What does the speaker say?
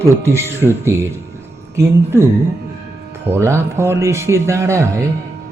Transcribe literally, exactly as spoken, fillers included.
প্রতিশ্রুতির, কিন্তু ফলাফল এসে দাঁড়ায়।